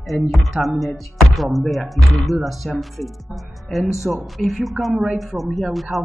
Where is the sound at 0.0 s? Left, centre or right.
Centre.